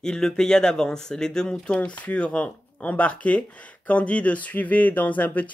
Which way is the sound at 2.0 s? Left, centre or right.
Left.